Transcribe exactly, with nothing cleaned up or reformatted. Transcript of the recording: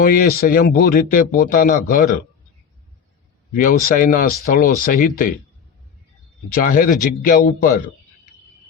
એ સ્વયંભૂ રીતે પોતાના ઘર, વ્યવસાયના સ્થળો સહિત જાહેર જગ્યા ઉપર.